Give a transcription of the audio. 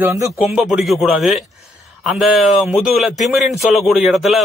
இது வந்து கொம்பை பிடிக்க கூடாது. அந்த முதுகுல திமிரின்னு சொல்லக்கூடிய இடத்துல.